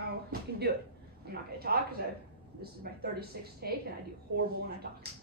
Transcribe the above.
You can do it. I'm not going to talk because this is my 36th take and I do horrible when I talk.